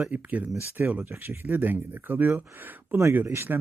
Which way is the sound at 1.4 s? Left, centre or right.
Right.